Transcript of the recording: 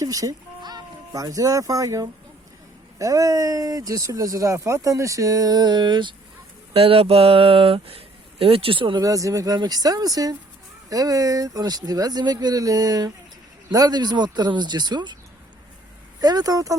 Bir şey. Ben zürafayım. Evet, Cesur'la zürafa tanışır. Merhaba. Evet Cesur, ona biraz yemek vermek ister misin? Evet, ona şimdi biraz yemek verelim. Nerede bizim otlarımız Cesur? Evet, ot.